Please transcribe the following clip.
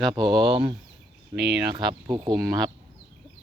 ครับผม นี่นะครับ ผู้คุมครับ